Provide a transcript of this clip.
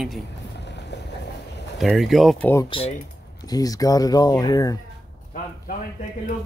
There you go, folks. Okay. He's got it all here. Come and take a look.